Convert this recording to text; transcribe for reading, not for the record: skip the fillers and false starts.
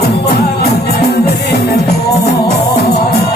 વાલીને જઈને.